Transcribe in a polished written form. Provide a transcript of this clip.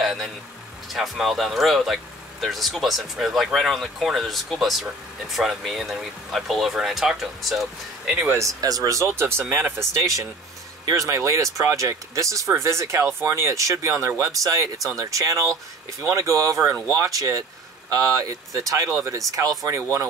And then half a mile down the road, like, there's a school bus in, like right around the corner, there's a school bus in front of me, and then I pull over and I talk to him. So anyways, as a result of some manifestation, here's my latest project. This is for Visit California. It should be on their website. It's on their channel. If you want to go over and watch it, the title of it is California 101.